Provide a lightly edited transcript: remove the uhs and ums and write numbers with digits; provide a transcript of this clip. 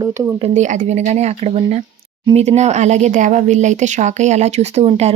అడుగుతూ ఉంటుంది. అది వినగానే అక్కడ ఉన్న మిథున అలాగే దేవ వీళ్ళైతే షాక్ అయ్యి అలా చూస్తూ ఉంటారు.